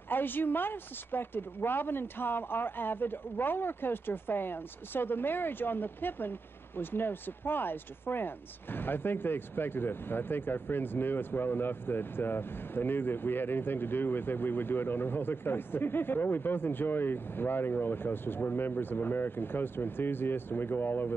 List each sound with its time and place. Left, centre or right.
0.1 s speech: left